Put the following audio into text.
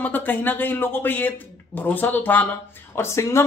मतलब कहीं ना कहीं इन लोगों पे ये भरोसा तो था ना। और सिंघम।